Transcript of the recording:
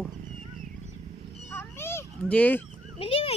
जी।